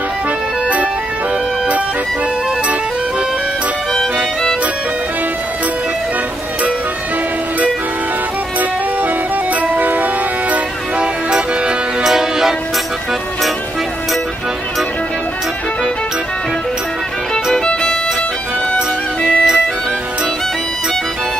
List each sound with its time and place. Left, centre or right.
3.9 s music: centre
9.6 s music: right
11.0 s music: centre
19.2 s music: centre